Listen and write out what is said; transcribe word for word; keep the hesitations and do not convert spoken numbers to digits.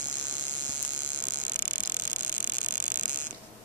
(no speech)